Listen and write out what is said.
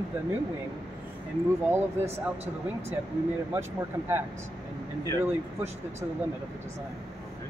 The new wing and move all of this out to the wingtip, we made it much more compact and really pushed it to the limit of the design. Okay.